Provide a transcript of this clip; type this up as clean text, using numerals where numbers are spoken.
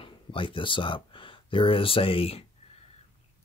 Light this up. There is a